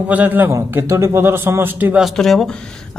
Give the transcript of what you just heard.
ପଚାରିଥିଲା କ'ଣ? କେତୋଟି ପଦର ସମଷ୍ଟି 72 ହେବ?